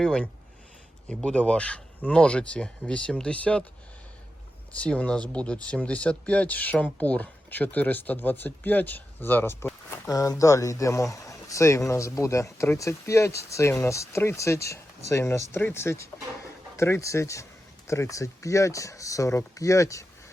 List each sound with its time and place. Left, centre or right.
0.0 s speech: centre
4.7 s speech: left
10.2 s speech: left
15.7 s speech: left
16.7 s speech: left
17.8 s speech: left